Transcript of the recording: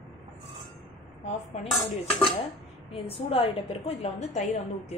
Of பண்ணி மூடி வச்சுருங்க. இது சூடாகிட்ட பிறகும் இதில் வந்து தயிரை வந்து ஊற்றி.